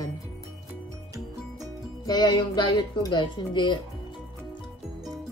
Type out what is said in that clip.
Kaya yung diet ko, guys, hindi.